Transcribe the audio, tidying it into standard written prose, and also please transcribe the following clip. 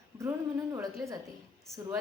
भ्रूण म्हणून ओळखले जाते. सुरुवात.